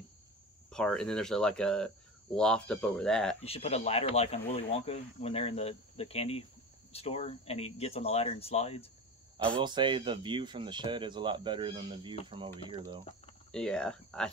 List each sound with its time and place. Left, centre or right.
0.7 s speech: centre
3.4 s speech: centre
9.6 s speech: centre
13.5 s speech: centre